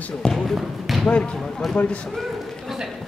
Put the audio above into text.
いわゆるバリバリでした。